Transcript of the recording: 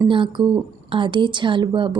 నాకు అదే చాలు బాబు.